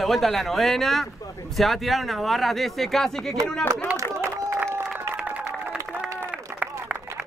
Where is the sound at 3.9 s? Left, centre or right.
Right.